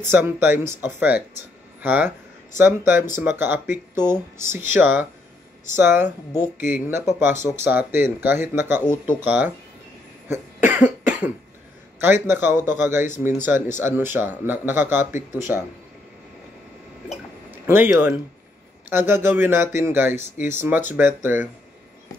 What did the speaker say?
Sometimes affect, ha? Sometimes makaapekto siya sa booking na papasok sa atin. Kahit naka-auto ka, guys, minsan is ano siya, nakakaapekto siya. Ngayon, ang gagawin natin, guys, is much better.